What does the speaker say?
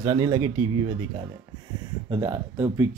ऐसा नहीं लगे टीवी में दिखा रहे। तो।